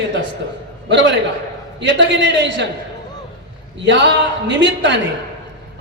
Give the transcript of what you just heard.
येत असतं, बरोबर आहे का? येतं की नाही टेन्शन? या निमित्ताने.